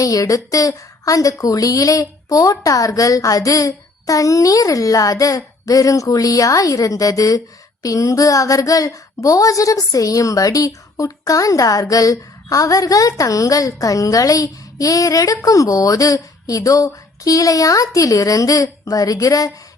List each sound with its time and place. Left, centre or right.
0.0 s a woman's voice: left